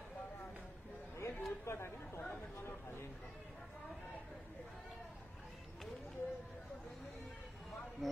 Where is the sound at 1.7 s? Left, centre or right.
Left.